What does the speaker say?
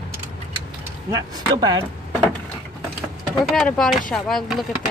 Not so bad. Working at a body shop, I look at